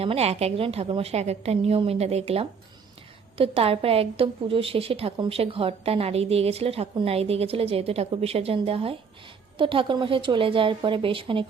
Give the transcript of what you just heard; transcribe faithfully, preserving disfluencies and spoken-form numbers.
মানে এক একজন ঠাকুরমশাই এক একটা নিয়ম এটা দেখলাম। তো তারপর একদম পুজোর শেষে ঠাকুরমশাই ঘরটা নাড়িয়ে দিয়ে গেছিলো, ঠাকুর নাড়িয়ে দিয়ে গেছিলো, যেহেতু ঠাকুর বিসর্জন দেওয়া হয়। তো ঠাকুরমশাই চলে যাওয়ার পরে বেশ খানিক।